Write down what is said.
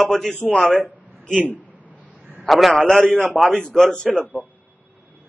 પછી શું આવે? કિન. આપણા હાલારીના 22 ઘર છે લગભગ.